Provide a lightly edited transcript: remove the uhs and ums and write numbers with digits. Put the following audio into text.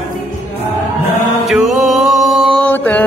Cu.